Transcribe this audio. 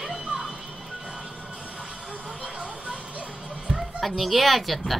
あ、逃げられちゃった。